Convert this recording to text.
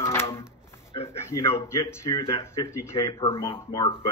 get to that 50K per month mark.